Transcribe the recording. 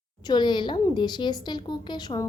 চলে এলাম দেশি স্টাইল কুকের।